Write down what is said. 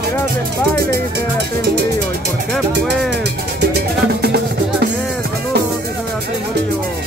Mirad el baile, dice Beatriz Murillo. ¿Y por qué, pues? Saludos, dice Beatriz Murillo.